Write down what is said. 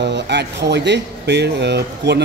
អាចថយទេពេលប្រកួត។